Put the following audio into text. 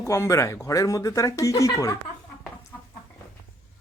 কম বেড়ায়, ঘরের মধ্যে তারা কি কি করে।